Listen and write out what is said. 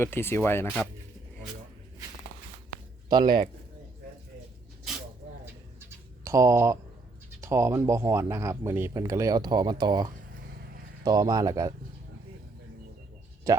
จุดที่สิไว้นะครับ ตอนแรก ท่อมันบ่ฮ้อนนะครับมื้อนี้เพิ่นก็เลยเอาท่อมาต่อ ต่อมาแล้วก็ จะ